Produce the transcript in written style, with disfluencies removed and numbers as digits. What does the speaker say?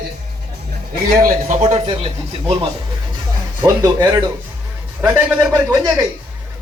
ಈಗ ಏರ್ಲಜ್ಜಿ ಸಪೋರ್ಟರ್ಸ್ ಏರ್ಲಜ್ಜಿ ಇಂಚಿನ ಮೂಲ ಮಾತ್ರ. ಒಂದು, ಎರಡು, ರಡ್ಡೆ ಒಂಜೇ ಕೈ.